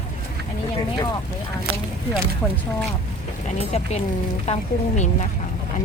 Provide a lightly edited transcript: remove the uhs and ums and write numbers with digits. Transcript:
อันนี้ยังไม่ออกเลยยังเผื่อมีคนชอบ อันนี้จะเป็นก้ามกุ้งมิ้นนะคะอัน